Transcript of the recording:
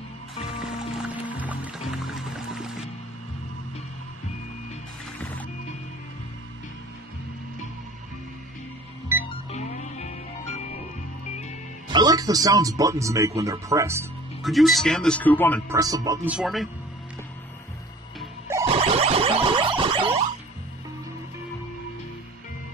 I like the sounds buttons make when they're pressed. Could you scan this coupon and press some buttons for me?